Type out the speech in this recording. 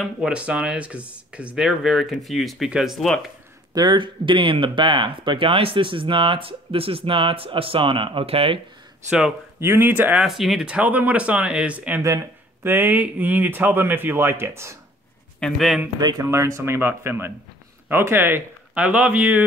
What a sauna is, because they're very confused because look, they're getting in the bath. But guys, this is not a sauna, okay? So you need to ask, you need to tell them what a sauna is, and then you need to tell them if you like it. And then they can learn something about Finland. Okay, I love you.